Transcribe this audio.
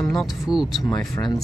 Am not fooled, my friends.